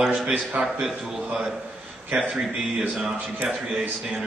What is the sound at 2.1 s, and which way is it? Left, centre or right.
Speech, right.